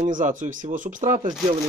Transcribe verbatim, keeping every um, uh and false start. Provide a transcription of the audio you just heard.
Организацию всего субстрата, сделали.